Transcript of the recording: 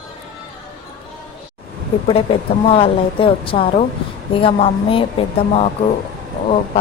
ఇప్పుడే పెద్దమ్మ వాళ్ళు అయితే వచ్చారు. ఇక మమ్మీ పెద్దమ్మకు.